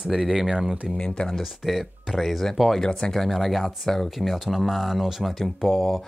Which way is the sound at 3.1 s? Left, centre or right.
Centre.